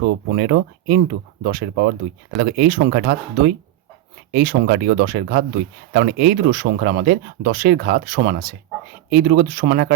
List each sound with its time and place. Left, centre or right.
0.3 s speech: right